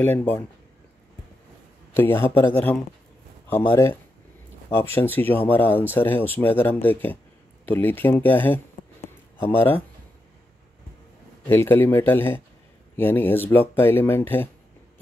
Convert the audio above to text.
Bond. तो यहाँ पर अगर हम हमारे ऑप्शन सी जो हमारा आंसर है उसमें अगर हम देखें तो लिथियम क्या है, हमारा एल्कली मेटल है, यानी एस ब्लॉक का एलिमेंट है।